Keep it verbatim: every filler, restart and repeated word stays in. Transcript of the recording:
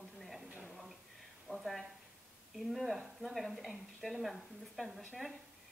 Kontinuerlig dialog. Og at det er i møtene mellom de enkelte elementene det spennende skjer.